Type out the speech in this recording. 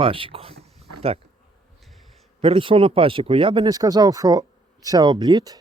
Пасіку. Так. Перейшов на пасіку. Я би не сказав, що це обліт.